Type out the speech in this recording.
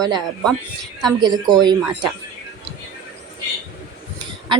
ആകുമ്പം നമുക്കിത് കോരി മാറ്റാം.